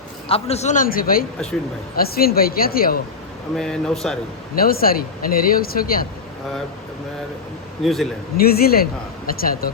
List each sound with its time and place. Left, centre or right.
0.3 s speech: centre
3.5 s speech: centre
4.5 s speech: left
7.8 s speech: centre
8.4 s speech: left